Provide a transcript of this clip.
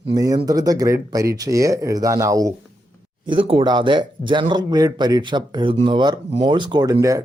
നിയന്ത്രിത ഗ്രേഡ് പരീക്ഷയെ എഴുതാനാവൂ. ഇത് കൂടാതെ ജനറൽ ഗ്രേഡ് പരീക്ഷ എഴുതുന്നവർ മോഴ്സ് കോഡിന്റെ